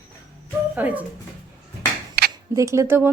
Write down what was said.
ওই যে। দেখলে তো।